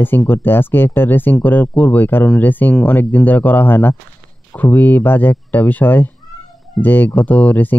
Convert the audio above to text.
Racing করতে। আজকে একটা রেসিং করবোই, কারণ রেসিং অনেক দিন ধরে করা হয় না। খুবই বাজে একটা বিষয় যে গত রেসিং।